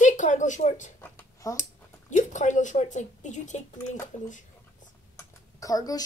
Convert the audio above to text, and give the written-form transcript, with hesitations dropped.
Take cargo shorts? Huh? You have cargo shorts. Like, did you take green cargo shorts? Cargo.